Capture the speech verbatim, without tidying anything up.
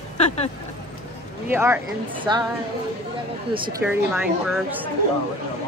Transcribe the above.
We are inside. We gotta go through the security line first.